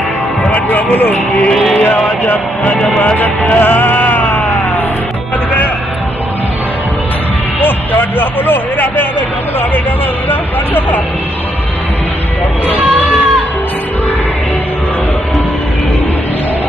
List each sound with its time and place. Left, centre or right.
0.5 s speech: left
1.5 s music: centre
2.2 s speech: left
3.2 s music: left
7.6 s speech: left